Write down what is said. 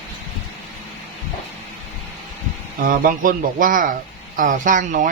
บางคนบอกว่า สร้างน้อย